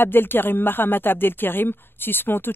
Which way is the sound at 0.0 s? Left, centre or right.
Left.